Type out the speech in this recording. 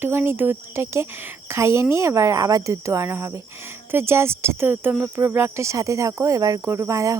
একটুখানি দুধটাকে খাইয়ে নিয়ে এবার আবার দুধ দোয়ানো হবে। তো জাস্ট তো তোমরা পুরো ব্লগটার সাথে থাকো। এবার গরু বাঁধা।